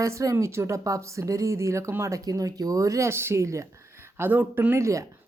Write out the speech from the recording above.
ശ്രമിച്ചു കേട്ടോ, പപ്സിന്റെ രീതിയിലൊക്കെ മടക്കി നോക്കി, ഒരു രക്ഷയില്ല, അത് ഒട്ടുന്നില്ല.